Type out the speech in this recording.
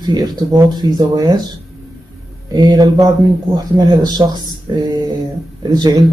في ارتباط، في زواج. للبعض منكم احتمال هذا الشخص رجع.